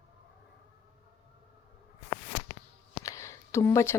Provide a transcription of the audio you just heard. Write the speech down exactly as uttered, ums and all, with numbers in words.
ತುಂಬ ಚೆನ್ನಾಗಿ.